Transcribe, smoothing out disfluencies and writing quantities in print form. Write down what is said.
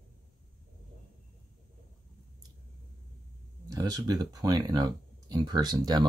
Now this would be the point in a in-person demo.